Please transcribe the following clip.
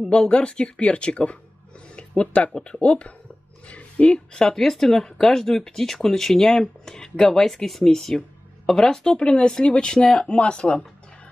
Болгарских перчиков. Вот так вот. Оп. И, соответственно, каждую птичку начиняем гавайской смесью. В растопленное сливочное масло.